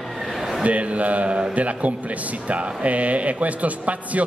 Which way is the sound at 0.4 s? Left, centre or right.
Centre.